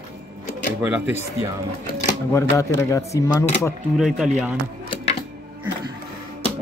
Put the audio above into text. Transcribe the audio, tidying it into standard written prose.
E poi la testiamo. Ma guardate ragazzi, manifattura italiana.